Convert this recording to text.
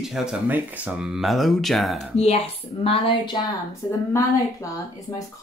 How to make some mallow jam. Yes, mallow jam. So the mallow plant is most